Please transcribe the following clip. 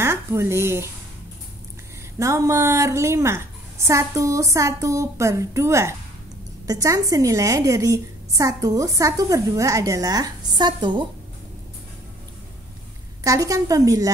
Boleh. Nomor 5, 1 1 per 2. Pecahan senilai dari 1 1 per 2 adalah 1. Kalikan pembilang.